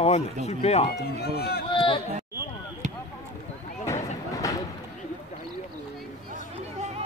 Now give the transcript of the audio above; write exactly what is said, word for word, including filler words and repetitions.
Aaron, super.